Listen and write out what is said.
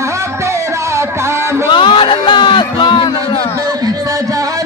तेरा काम। सुभान अल्लाह, सुभान अल्लाह। सजा।